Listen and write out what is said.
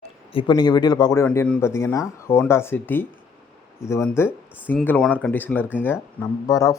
இப்போ நீங்கள் வீடியோவில் பார்க்கக்கூடிய வண்டி என்னென்னு பார்த்தீங்கன்னா ஹோண்டா சிட்டி. இது வந்து சிங்கிள் ஓனர் கண்டிஷனில் இருக்குங்க. Number of